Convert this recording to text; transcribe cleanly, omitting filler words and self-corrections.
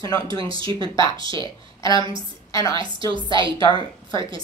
For not doing stupid batshit. And I still say don't focus.